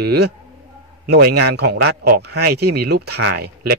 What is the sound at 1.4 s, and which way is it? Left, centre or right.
Speech, right.